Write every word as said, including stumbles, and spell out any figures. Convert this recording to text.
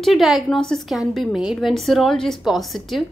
Diagnosis can be made when serology is positive.